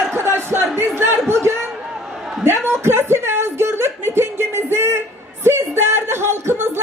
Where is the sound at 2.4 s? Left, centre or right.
Right.